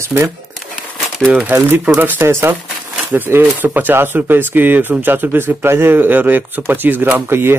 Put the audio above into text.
इसमें तो healthy products हैं सब। 150 रुपये इसकी, 149 रुपये इसकी प्राइस है और 125 ग्राम का ये।